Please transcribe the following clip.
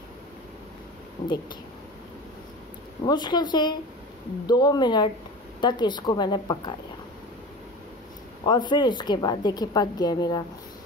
देखिए मुश्किल से 2 मिनट तक इसको मैंने पकाया और फिर इसके बाद देखिए पक गया मेरा।